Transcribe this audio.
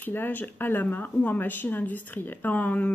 Filage à la main ou en machine industrielle, en